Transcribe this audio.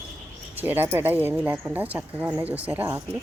చీడాపీడ ఏమీ లేకుండా చక్కగా ఉన్నాయి చూసారా ఆకులు.